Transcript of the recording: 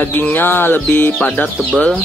Dagingnya lebih padat, tebal.